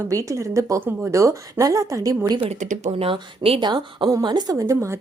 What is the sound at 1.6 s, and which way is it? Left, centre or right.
Speech, right.